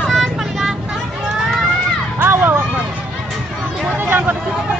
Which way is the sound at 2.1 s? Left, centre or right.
Right.